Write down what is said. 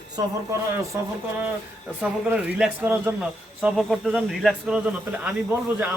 সফর করার রিল্যাক্স করার জন্য, সফর করতে যান রিল্যাক্স করার জন্য, তাহলে আমি বলবো যে।